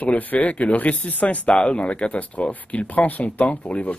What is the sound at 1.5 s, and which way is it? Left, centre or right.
Speech, left.